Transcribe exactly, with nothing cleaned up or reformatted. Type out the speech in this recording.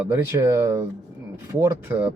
До речі, Ford.